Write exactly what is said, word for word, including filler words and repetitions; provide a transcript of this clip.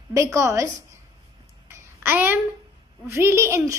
Because I am really interested.